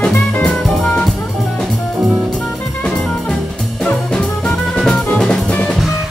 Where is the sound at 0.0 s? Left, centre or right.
Centre.